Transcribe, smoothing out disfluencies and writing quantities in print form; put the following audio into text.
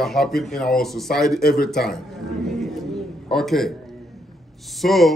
Happen in our society every time. Okay. So.